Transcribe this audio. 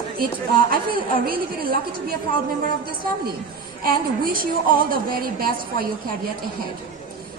I feel really very lucky to be a proud member of this family and wish you all the very best for your career ahead.